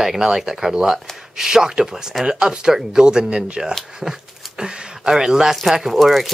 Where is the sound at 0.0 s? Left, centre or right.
Centre.